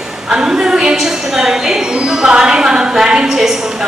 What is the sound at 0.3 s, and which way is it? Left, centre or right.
A woman's voice, centre.